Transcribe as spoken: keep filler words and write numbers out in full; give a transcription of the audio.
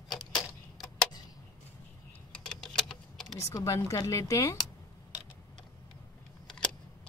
इसको बंद कर लेते हैं।